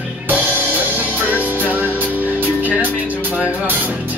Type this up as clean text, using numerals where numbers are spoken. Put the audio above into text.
When the first time you came into my heart.